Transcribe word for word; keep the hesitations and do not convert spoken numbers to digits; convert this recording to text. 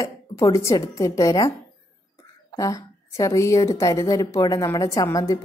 പൊടിച്ചെടുത്തിട്ട് വരാം. ആ ചെറിയൊരു തരിതരിപ്പോടെ നമ്മുടെ ചമ്മന്തി.